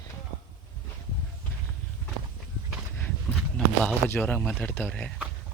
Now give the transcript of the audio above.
ನಮ್ಮ ಬಾವ ಜೋರಾಗಿ ಮಾತಾಡ್ತವ್ರೆ.